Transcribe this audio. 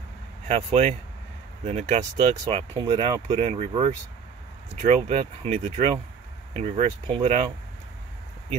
Halfway, then it got stuck, so I pulled it out, put it in reverse. The drill bit, I mean the drill, in reverse, pull it out.